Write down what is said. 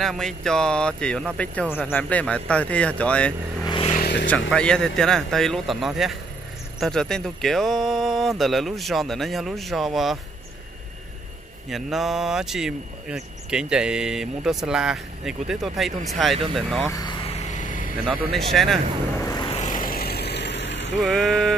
Mới cho chỉ nó bé châu là làm đây mà tơi thế cho em chẳng phải thế tiền này tay lú tận nó thế ta trở tên tôi kiểu để là lú giò để nó nhá lú giò vào nhà nó chỉ kiến chạy mua đồ sala này cũng thế tôi thay thôn xài đâu để nó trong này xe nè tôi.